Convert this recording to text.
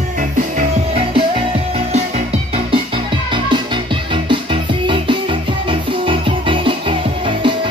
(no speech)